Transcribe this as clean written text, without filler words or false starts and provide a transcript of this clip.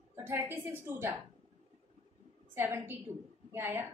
तो 36 2 जा 72, ये आया।